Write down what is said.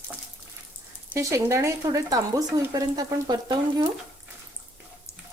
हे शेंगदाणे थोडे तांबूस होईपर्यंत आपण परतवून घेऊ.